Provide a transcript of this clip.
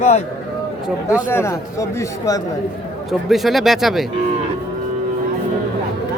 ভাই। 24 পর্যন্ত। 24 কয় প্রায়। 24 হলে বেচাবে।